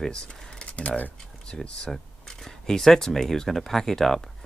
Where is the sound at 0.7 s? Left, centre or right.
Left.